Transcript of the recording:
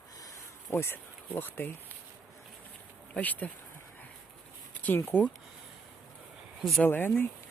Ось лохтей. Бачите, в тіньку, зелений.